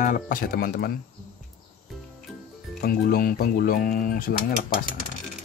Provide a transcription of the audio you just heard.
Lepas ya teman-teman. Penggulung selangnya lepas.